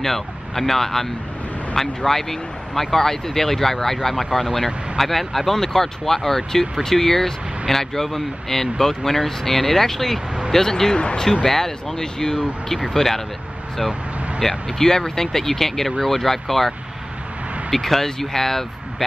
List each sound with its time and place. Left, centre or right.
0.0 s speech: centre
2.0 s speech: centre
4.2 s speech: centre
14.4 s speech: centre